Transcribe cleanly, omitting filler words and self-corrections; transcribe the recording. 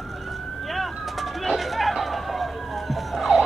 Yeah, you made me happy.